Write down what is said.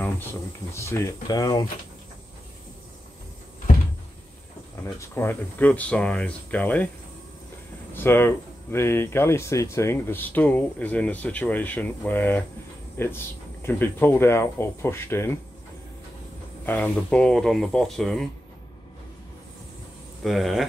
So we can see it down, and it's quite a good size galley. So the galley seating, the stool is in a situation where it can be pulled out or pushed in, and the board on the bottom there.